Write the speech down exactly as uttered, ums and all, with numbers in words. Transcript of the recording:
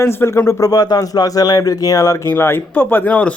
Friends, welcome to Prabha Thans vlogs. எல்லாம் எப்படி இருக்கீங்க? நல்லா இருக்கீங்களா? இப்போ பார்த்தீங்கன்னா ஒரு.